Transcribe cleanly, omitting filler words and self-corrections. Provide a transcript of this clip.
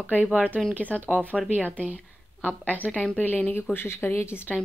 कई बार तो इनके साथ ऑफ़र भी आते हैं। आप ऐसे टाइम पे लेने की कोशिश करिए जिस टाइम।